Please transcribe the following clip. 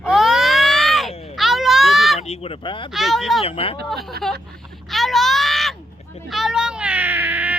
โอ้ย เอาลง เรื่องพี่หมอนอิงบ่ได้พาไปใส่คลิปอหย่างมา เอาลง เอาลงอ่ะ